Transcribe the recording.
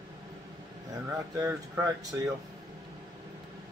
And right there's the crack seal.